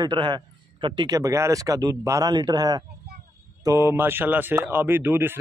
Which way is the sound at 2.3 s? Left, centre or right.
Right.